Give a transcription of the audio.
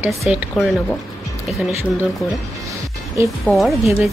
এটা সেট করে নেব এখানে সুন্দর করে। এরপর ভেবে।